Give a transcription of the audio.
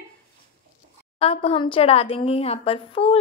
अब हम चढ़ा देंगे यहाँ पर फूल।